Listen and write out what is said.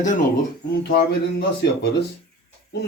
Neden olur? Bunun tamirini nasıl yaparız? Bunu